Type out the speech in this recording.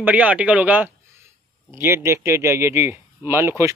बढ़िया आर्टिकल होगा, ये देखते जाइए जी, मन खुश।